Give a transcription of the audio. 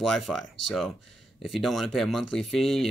Wi-Fi. So if you don't want to pay a monthly fee,